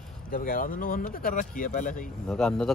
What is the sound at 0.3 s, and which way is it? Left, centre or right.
Speech, left.